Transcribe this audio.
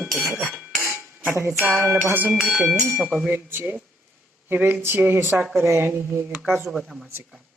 बरं. आता हे चांगलं भाजून घेते मी. हो का, वेलची आहे, हे वेलची आहे, हे साखर आहे आणि हे काजू बदामाचे काप.